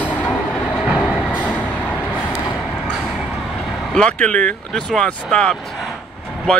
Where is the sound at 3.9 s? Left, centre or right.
Centre.